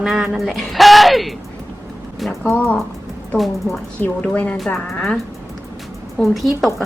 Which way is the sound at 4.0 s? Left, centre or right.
Centre.